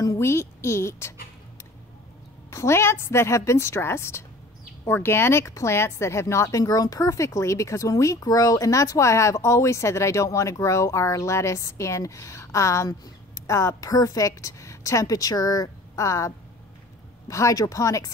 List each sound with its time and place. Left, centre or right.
0.0 s a woman's voice: left
2.5 s speech: left
6.6 s a woman's voice: left